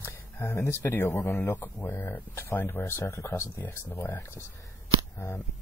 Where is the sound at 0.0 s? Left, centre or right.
Left.